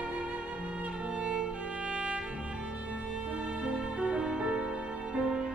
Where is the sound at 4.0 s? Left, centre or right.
Right.